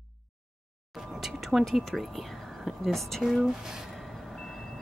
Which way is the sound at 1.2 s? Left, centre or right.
Centre.